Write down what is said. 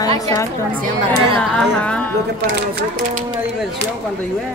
Exacto. Ajá. Lo que para nosotros es una diversión cuando llueve.